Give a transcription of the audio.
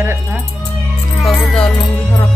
ᱵᱮᱨᱮᱫ ᱮᱱᱟ᱾ ᱵᱟᱹᱵᱩ ᱫᱚ ᱞᱩᱝᱜᱤ ᱦᱚᱨᱚᱜ